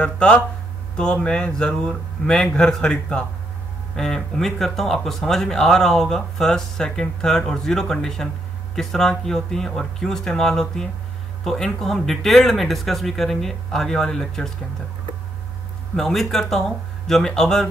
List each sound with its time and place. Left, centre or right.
0.0 s speech: centre
16.0 s speech: centre